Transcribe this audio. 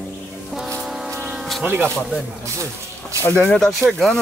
Vamos ligar pra Dani, trazer? A Dani já tá chegando.